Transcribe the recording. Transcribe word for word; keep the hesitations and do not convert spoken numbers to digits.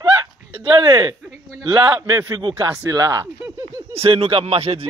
Tande, la, men figi w kase la. Se nou k ap mache di.